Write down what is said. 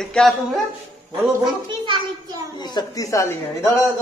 क्या तुम है? बोलो बोलो। शक्तिशाली है। इधर।